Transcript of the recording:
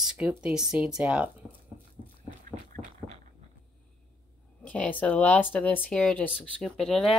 Scoop these seeds out. Okay, so the last of this here, just scoop it